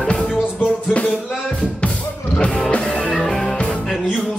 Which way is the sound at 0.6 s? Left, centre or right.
Left.